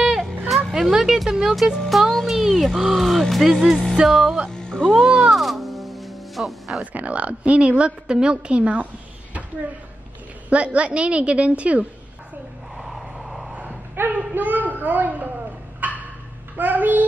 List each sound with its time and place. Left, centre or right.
0.0 s vehicle: centre
0.9 s speech: centre
4.5 s music: centre
5.0 s speech: centre
5.3 s music: centre
6.8 s a woman's voice: right
10.5 s a woman's voice: right
12.7 s vehicle: centre
14.1 s a sound: right
16.5 s a child's voice: right